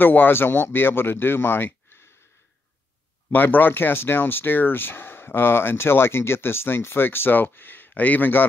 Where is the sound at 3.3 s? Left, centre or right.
Left.